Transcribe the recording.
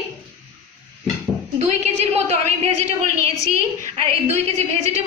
2 কেজির মতো আমি ভেজিটেবল নিয়েছি, আর এই 2 কেজি ভেজিটেবল।